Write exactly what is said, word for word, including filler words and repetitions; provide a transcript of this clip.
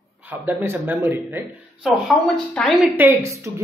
How, that means a memory, right? So how much time it takes to give